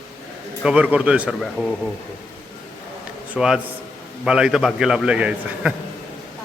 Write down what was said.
Cover करतोय सर्व. हो. सो आज मला इथं भाग्य लाभलं यायचं.